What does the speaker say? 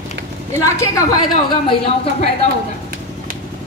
इलाके का फायदा होगा, महिलाओं का फायदा होगा।